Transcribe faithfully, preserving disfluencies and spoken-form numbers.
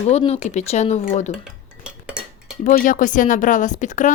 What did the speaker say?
Холодну кипячену воду. Бо якось я набрала з-під крану.